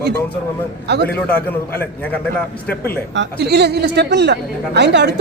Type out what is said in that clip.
Bouncer വന്ന് വെളിയിലോട്ടാക്കുന്നതും അല്ലെ? ഞാൻ കണ്ടില്ല, സ്റ്റെപ്പില്ലേ? ഇല്ല, ഇല്ല, സ്റ്റെപ്പില്ല, അതിന്റെ അടുത്ത്.